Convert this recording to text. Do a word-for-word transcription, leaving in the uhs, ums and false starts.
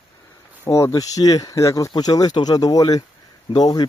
О, дощі як розпочались, то вже доволі довгий.